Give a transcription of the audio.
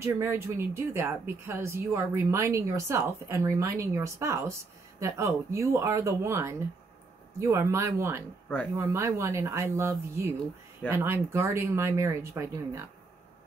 Your marriage when you do that, because you are reminding yourself and reminding your spouse that, oh, you are the one, you are my one. Right. You are my one, and I love you, and I'm guarding my marriage by doing that.